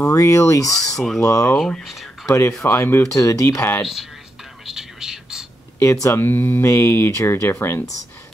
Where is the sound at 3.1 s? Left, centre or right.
Left.